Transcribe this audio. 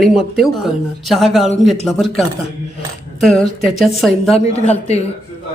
आणि मग ते उकळणार. चहा गाळून घेतला बरं का आता. तर त्याच्यात सैंधा मीठ घालते.